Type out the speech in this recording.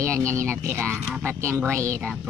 Yan yung natira. Apat yung buhay eh. Tapos.